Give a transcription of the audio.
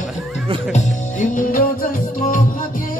तिम्रो जस्तो।